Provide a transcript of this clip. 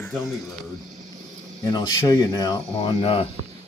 Dummy load, and I'll show you now on.